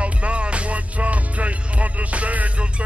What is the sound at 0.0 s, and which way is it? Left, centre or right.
Music, right.